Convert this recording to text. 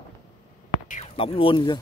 Đóng luôn chưa?